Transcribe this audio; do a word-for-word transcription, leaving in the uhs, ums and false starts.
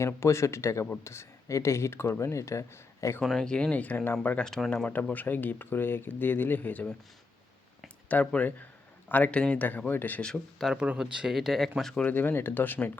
এখানে পঁয়ষট্টি টাকা পড়তেছে। এটা হিট করবেন, এটা এখন আর কিনেন, এখানে নাম্বার কাস্টমারের নাম্বারটা বসায় গিফট করে দিয়ে দিলেই হয়ে যাবে। তারপরে আরেকটা জিনিস দেখাবো, এটা শেষ হোক। তারপরে হচ্ছে এটা এক মাস করে দেবেন, এটা দশ মিনিট।